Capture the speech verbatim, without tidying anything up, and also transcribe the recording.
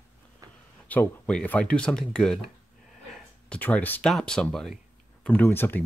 So, wait, if I do something good to try to stop somebody from doing something